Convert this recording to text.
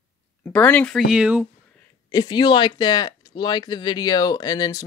Burning for You. If you like that, like the video and then